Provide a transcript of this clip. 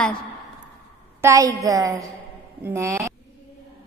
Tiger. Next.